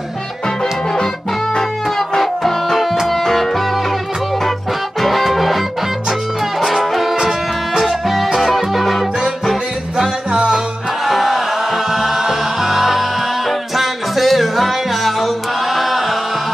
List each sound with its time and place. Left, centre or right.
1.6 s music: centre
5.0 s music: centre
6.6 s music: centre
9.9 s music: centre
11.1 s music: centre